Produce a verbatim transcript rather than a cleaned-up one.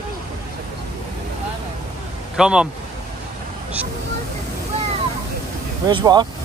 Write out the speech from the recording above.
Come on. Where's what?